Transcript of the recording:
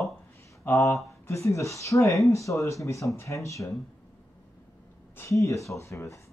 This thing's a string, so there's going to be some tension, T associated with.